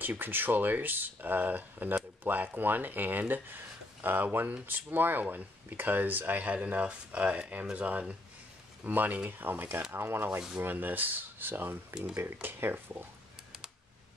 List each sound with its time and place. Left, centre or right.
0.0 s speech: right